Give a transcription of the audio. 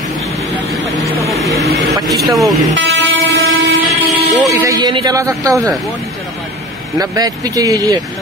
25 तक होगी। वो इसे ये नहीं चला सकता, उसे वो नहीं चला पाएगा। 90 HP चाहिए जी।